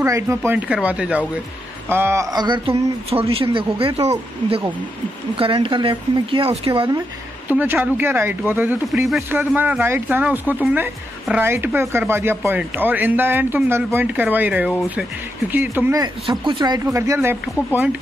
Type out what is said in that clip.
Right में point करवाते जाओगे। अगर तुम सॉल्यूशन देखोगे तो देखो करंट का लेफ्ट में किया, उसके बाद में तुमने चालू किया राइट को, तो जो तो प्रीवियस का तुम्हारा राइट था ना उसको तुमने राइट पे करवा दिया पॉइंट, और इन the end तुम नल पॉइंट करवा ही रहे हो उसे, क्योंकि तुमने सब कुछ राइट पे कर दिया, लेफ्ट को पॉइंट।